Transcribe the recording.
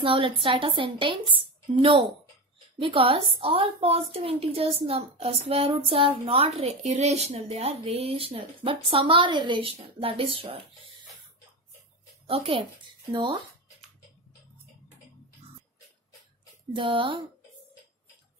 Now let's write a sentence. No, because all positive integers square roots are not irrational, they are rational, but some are irrational, that is sure. Okay, no, the